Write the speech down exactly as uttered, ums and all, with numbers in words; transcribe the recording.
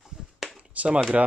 Sama gra.